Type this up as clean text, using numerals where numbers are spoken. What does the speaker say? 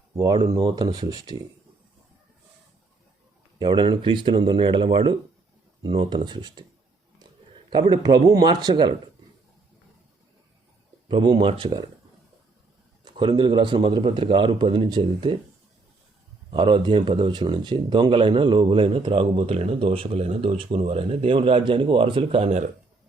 వాడు నూతన సృష్టి. ఎవడైనా క్రీస్తునందున్న ఎడల వాడు నూతన సృష్టి. కాబట్టి ప్రభు మార్చగలడు, ప్రభు మార్చగలడు. కొరింథీయులకు రాసిన మొదటి పత్రిక 6:10 నుంచి చదివితే, 6వ అధ్యాయం 10వ వచనం నుంచి, దొంగలైన, లోభులైన, త్రాగుబోతులైన, దోషకులైన, దోచుకుని వారైనా దేవుని రాజ్యానికి వారసులు కానేరరు.